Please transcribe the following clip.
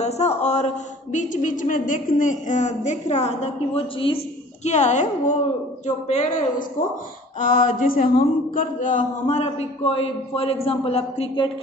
सा और बीच बीच में देख रहा था कि वो चीज़ क्या है, वो जो पेड़ है उसको जैसे हम कर हमारा भी कोई फॉर एग्जांपल आप क्रिकेट।